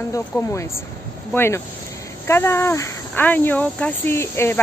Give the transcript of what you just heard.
Cómo es. Bueno, cada año casi.